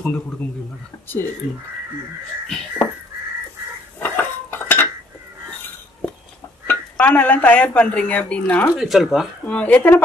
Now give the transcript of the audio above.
கொண்டு கொடுக்க முடியும் மேடம். சரி. பானைலாம் தயார் பண்றீங்க அப்படின்னா சொல்லுப்பா. எத்தனை?